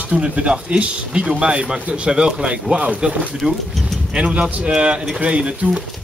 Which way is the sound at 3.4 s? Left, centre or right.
Centre.